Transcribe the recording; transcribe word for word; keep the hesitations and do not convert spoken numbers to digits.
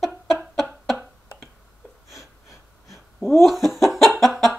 What?